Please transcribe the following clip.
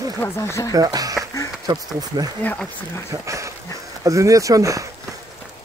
Super, Sascha. Ja, ich hab's drauf, ne? Ja, absolut. Ja. Also wir sind jetzt schon.